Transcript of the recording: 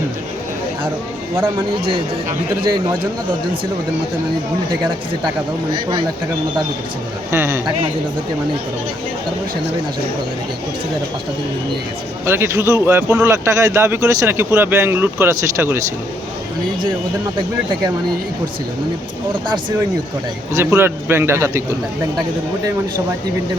আর ওরা মানে যে ভিতরে যে 9 জন না 10 জন ছিল, ওদের মধ্যে মানে গুলি ঠেকে রাখছে যে টাকা দাও, মানে 15 লাখ টাকার মতো দাবি করছিল ওরা। হ্যাঁ হ্যাঁ টাকা না দিলে ওদেরকে মানে ই করবো না। তারপরে সেনাবাহিনী আসার পর ওদেরকে করছে যে এরা 5টা দিন নিয়ে গেছে। ওরা কি শুধু 15 লাখ টাকায় দাবি করেছে নাকি পুরো ব্যাংক লুট করার চেষ্টা করেছিল? মানে এই যে ওদের মাথায় গুলি ঠেকে মানে ই করছিল, মানে ওরা তার ছিল ওই নিয়ত করাই যে পুরো ব্যাংক ডাকাতি করবে। ব্যাংক ডাকাতি ওইটাই, মানে সবাই টিফিন।